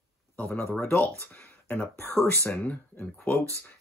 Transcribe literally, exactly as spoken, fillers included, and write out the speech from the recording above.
of another adult. And a person, in quotes,